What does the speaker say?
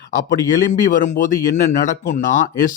அப்படி எழும்பி வரும்போது என்ன நடக்கும்னா,